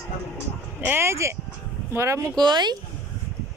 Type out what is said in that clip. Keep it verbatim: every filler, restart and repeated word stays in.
এই যে বড় আম্মু কই?